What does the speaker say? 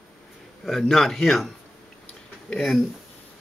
Not him. And